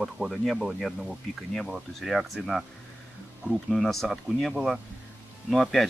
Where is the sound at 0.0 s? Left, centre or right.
Centre.